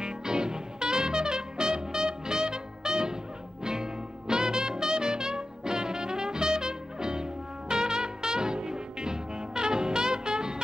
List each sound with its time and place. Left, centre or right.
0.0 s music: right